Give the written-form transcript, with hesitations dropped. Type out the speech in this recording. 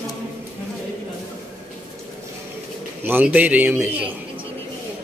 मांगते ही रही हमेशा।